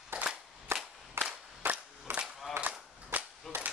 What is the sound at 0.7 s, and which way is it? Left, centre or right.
Cap gun, right.